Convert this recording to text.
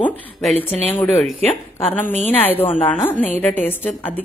വെളിച്ചെണ്ണയും കൂടി ഒഴിക്കും. കാരണം മീനായതുകൊണ്ടാണ് നെയ്യുടെ ടേസ്റ്റ്.